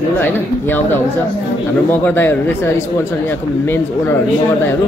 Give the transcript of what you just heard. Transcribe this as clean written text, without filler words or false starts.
ल होइन, यहाँ आउँदा हुन्छ। हाम्रो मगर दाईहरू रहेछ स्पोन्सर, यहाँको मेन ओनरहरू मगर दाईहरू।